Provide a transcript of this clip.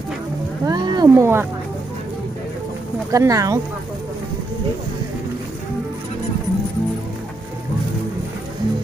ว้าวหมวก หมวกกันหนาว